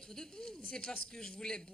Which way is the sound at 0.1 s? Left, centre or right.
Left.